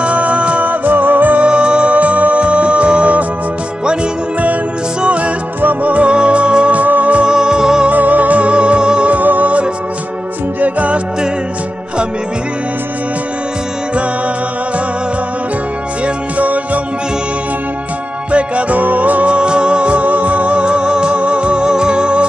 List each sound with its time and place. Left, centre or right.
0.0 s music: right
1.4 s music: centre
5.0 s music: right
7.2 s music: centre
7.9 s music: right
16.3 s music: right
18.3 s music: right